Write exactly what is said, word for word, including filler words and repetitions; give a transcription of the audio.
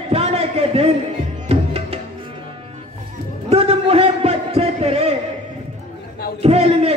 जाने के दिन, दूध मुहे बच्चे तेरे खेलने।